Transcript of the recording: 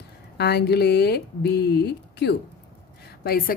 Angle ABQ. Bisect.